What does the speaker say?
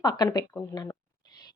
పక్కన పెట్టుకుంటున్నాను.